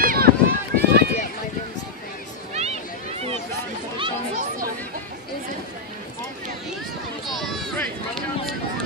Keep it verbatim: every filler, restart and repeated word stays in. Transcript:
Yeah, my room's the prettiest one and everyone else is. Is it?